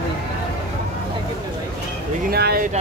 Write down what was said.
না। এটা।